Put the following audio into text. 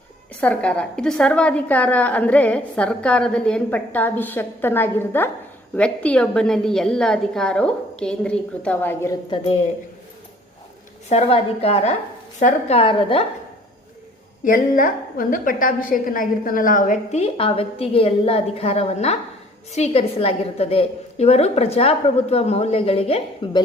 ಸರ್ಕಾರ. ಇದು ಸರ್ವಾಧಿಕಾರ ಅಂದರೆ ಸರ್ಕಾರದಲ್ಲಿ ಏನು ಪಟ್ಟಾಭಿಷಕ್ತನಾಗಿರದ ವ್ಯಕ್ತಿಯೊಬ್ಬನಲ್ಲಿ ಎಲ್ಲ ಅಧಿಕಾರವು ಕೇಂದ್ರೀಕೃತವಾಗಿರುತ್ತದೆ. ಸರ್ವಾಧಿಕಾರ, ಸರ್ಕಾರದ ಎಲ್ಲ ಒಂದು ಪಟ್ಟಾಭಿಷೇಕನಾಗಿರ್ತಾನಲ್ಲ ಆ ವ್ಯಕ್ತಿ, ಆ ವ್ಯಕ್ತಿಗೆ ಎಲ್ಲ ಅಧಿಕಾರವನ್ನು ಸ್ವೀಕರಿಸಲಾಗಿರುತ್ತದೆ. ಇವರು ಪ್ರಜಾಪ್ರಭುತ್ವ ಮೌಲ್ಯಗಳಿಗೆ ಬೆಲೆ.